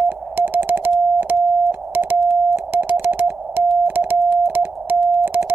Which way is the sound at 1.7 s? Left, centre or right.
Right.